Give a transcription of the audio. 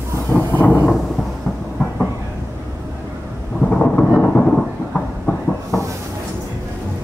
(no speech)